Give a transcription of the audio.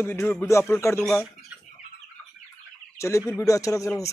Video upload कर दूंगा। चलिए फिर वीडियो अच्छा लगा।